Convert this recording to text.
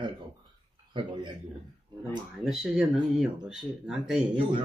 还搞研究呢。我的妈呀，那世界能人有的是，咱跟人家。